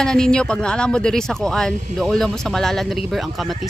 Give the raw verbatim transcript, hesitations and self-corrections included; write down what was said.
Na ninyo pag naalam mo diri sa kuan, dool mo sa Malalan River ang kamatis.